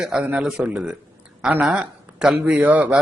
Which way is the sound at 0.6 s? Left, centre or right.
Centre.